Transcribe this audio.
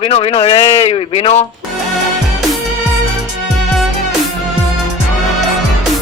విను విను, ఏ విను.